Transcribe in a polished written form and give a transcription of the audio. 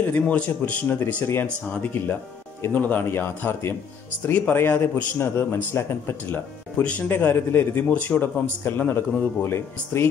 രതിമൂർച്ച പുരുഷന് തിരിച്ചറിയാൻ സാധിക്കില്ല എന്നുള്ളതാണ് യാഥാർത്ഥ്യം. സ്ത്രീ പറയാതെ പുരുഷന് അത് മനസ്സിലാക്കാൻ പറ്റില്ല. പുരുഷന്റെ കാര്യത്തിൽ രതിമൂർച്ചയോടൊപ്പം സ്ഖലനം നടക്കുന്നത് പോലെ സ്ത്രീ.